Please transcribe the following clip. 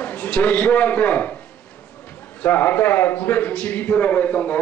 제1호 안건. 자, 아까 962표라고 했던 거.